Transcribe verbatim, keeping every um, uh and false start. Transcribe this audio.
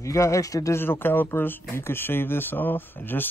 If you got extra digital calipers, you could shave this off and just